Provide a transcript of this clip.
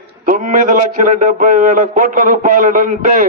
9,70,000 కోట్ల రూపాయలు అంటే.